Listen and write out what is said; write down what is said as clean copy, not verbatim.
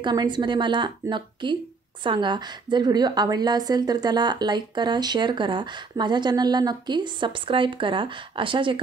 कमेंट्समध्ये मला नक्की सांगा. जर व्हिडिओ आवडला असेल तर त्याला लाईक करा, शेअर करा, माझ्या चॅनलला नक्की सबस्क्राईब करा. अशाच एका.